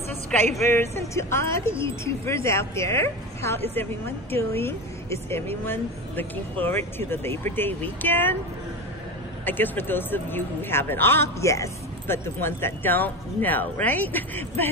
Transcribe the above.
Subscribers and to all the YouTubers out there, how is everyone doing? Is everyone looking forward to the Labor Day weekend? I guess for those of you who have it off, yes, but the ones that don't, no, right? But